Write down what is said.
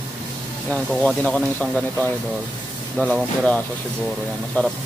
Yan, kukuha din ako ng isang ganito, idol. Dalawang piraso siguro yan. Masarap.